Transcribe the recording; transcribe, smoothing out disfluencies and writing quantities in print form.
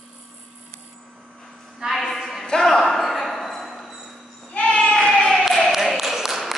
Nice, Tim. 10 all. Beautiful. Yay!